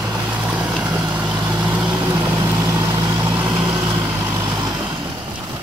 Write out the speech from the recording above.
(no speech)